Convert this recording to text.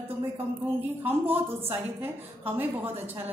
तो मैं कम कहूँगी, हम बहुत उत्साहित हैं, हमें बहुत अच्छा।